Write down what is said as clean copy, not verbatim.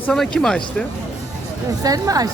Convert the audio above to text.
Sana kim açtı? Sen mi açtın?